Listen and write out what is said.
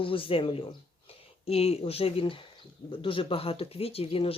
Землю. І вже він дуже багато квітів, він уже.